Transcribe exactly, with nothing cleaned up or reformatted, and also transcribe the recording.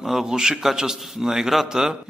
влоши качеството на играта.